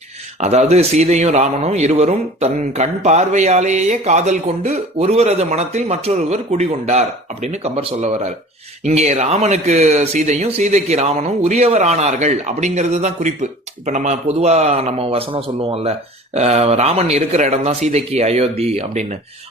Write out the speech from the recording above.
அதாவது சீதையும் ராமனும் இருவரும் தன் கண் பார்வையாலேயே காதல் கொண்டு ஒருவரது மனத்தில் மற்றொருவர் குடிகொண்டார் அப்படின்னு கம்பர் சொல்ல வர்றார். இங்கே ராமனுக்கு சீதையும் சீதைக்கு ராமனும் உரியவர் ஆனார்கள் அப்படிங்கிறது தான் குறிப்பு. இப்ப நம்ம பொதுவா நம்ம வசனம் சொல்லுவோம்ல, ராமன் இருக்கிற இடம் தான் சீதைக்கு அயோத்தி அப்படின்னு.